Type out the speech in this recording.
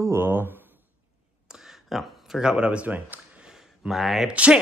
Cool. Oh, forgot what I was doing. My chance.